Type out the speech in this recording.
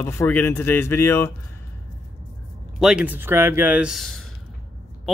Before we get into today's video, like and subscribe, guys.